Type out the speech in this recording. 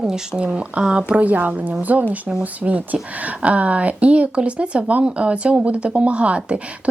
Зовнішнім проявленням, в зовнішньому світі. І колісниця вам цьому буде допомагати. Тут